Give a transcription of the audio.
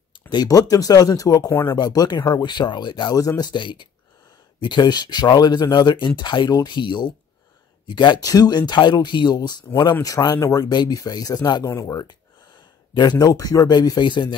They booked themselves into a corner by booking her with Charlotte. That was a mistake because Charlotte is another entitled heel. You got two entitled heels, one of them trying to work babyface. That's not going to work. There's no pure babyface in